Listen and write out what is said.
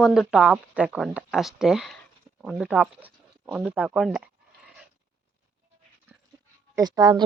ಒಂದು ಟಾಪ್ ತಗೊಂಡೆ ಅಷ್ಟೇ, ಒಂದು ಟಾಪ್ ಒಂದು ತಗೊಂಡೆ. ಎಷ್ಟಾದರೂ.